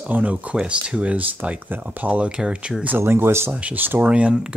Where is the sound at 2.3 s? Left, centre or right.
Centre.